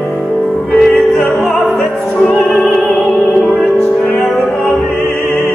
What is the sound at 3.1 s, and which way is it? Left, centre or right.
Music, centre.